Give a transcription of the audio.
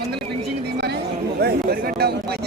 పింఛింగ్.